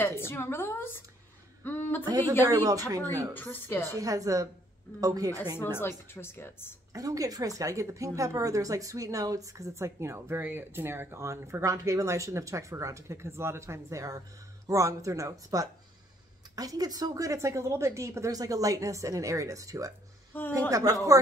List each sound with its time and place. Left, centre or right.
0.3 s a woman's voice: left
1.6 s a sound: left
2.0 s a woman's voice: right
3.5 s a woman's voice: left
3.9 s a woman's voice: right
5.8 s a woman's voice: left
6.9 s a woman's voice: right
18.3 s a woman's voice: right
20.3 s a woman's voice: left
20.7 s a woman's voice: right